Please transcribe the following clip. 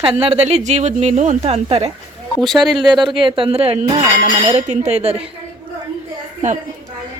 ಕನ್ನಡದಲ್ಲಿ ಜೀವದ ಮೀನು ಅಂತ ಅಂತಾರೆ. ಹುಷಾರಿಲ್ಲದೆ ಇರೋರಿಗೆ ತಂದರೆ ಹಣ್ಣು ನಮ್ಮ ಮನೆಯವರೇ ತಿಂತಾ ಇದ್ದಾರೆ.